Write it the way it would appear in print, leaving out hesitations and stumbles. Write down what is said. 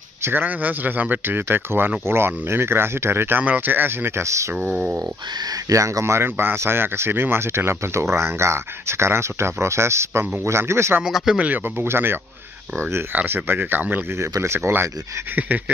Sekarang saya sudah sampai di Tegowanu Kulon. Ini kreasi dari Kamil CS ini, guys. So, yang kemarin pas saya kesini masih dalam bentuk rangka. Sekarang sudah proses pembungkusan. Ki wis rampung kabeh, Mil, ya pembungkusannya ya. Oh, iki arsitek Kamil iki balik sekolah iki.